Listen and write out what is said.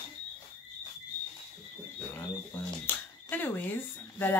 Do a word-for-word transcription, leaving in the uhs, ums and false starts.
Anyways, the